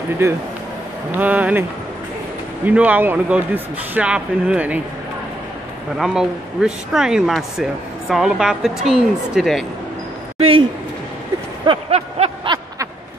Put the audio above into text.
To do, honey. You know I want to go do some shopping, honey. But I'm going to restrain myself. It's all about the teens today. Me.